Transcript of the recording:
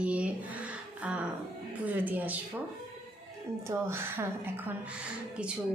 গিয়ে পুজো দিয়ে আসবো। তো এখন কিছু।